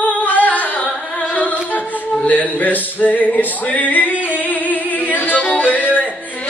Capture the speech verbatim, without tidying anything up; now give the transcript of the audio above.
Let me sleep, sleep away.